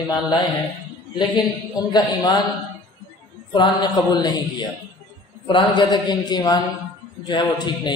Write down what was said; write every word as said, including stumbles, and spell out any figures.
ईमान लाए हैं, लेकिन उनका ईमान कुरान ने कबूल नहीं किया। कुरान कहता है कि इनके ईमान जो है वो ठीक नहीं।